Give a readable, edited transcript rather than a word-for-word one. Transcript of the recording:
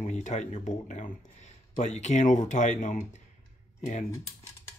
When you tighten your bolt down. But you can't over tighten them, and